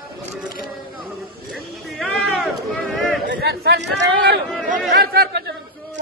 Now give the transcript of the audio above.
Sir.